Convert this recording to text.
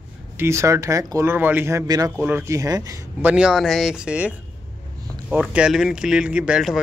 T shirt है, collar वाली है, बिना कॉलर की हैं, बनियान है एक से एक, और कैल्विन क्लीन की बेल्ट।